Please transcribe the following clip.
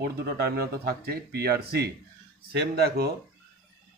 ওর দুটো টার্মিনাল তো থাকছেই, পি আর সি। সেম দেখো।